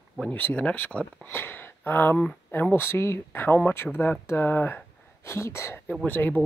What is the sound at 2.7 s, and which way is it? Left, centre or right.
Speech, left.